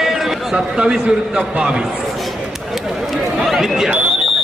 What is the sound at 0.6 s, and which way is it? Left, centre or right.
A man's voice, centre.